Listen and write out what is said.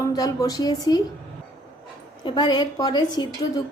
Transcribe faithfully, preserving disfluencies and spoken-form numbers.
জল বসিয়েছি। এবার এরপরে ছিদ্রযুক্ত।